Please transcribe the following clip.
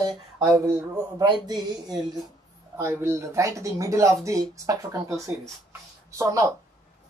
I will write the middle of the spectrochemical series. So now